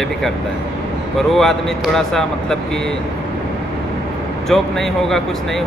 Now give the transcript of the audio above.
भी करता है। पर वो आदमी थोड़ा सा मतलब कि जॉब नहीं होगा, कुछ नहीं।